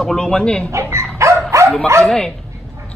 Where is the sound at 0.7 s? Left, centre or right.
Right.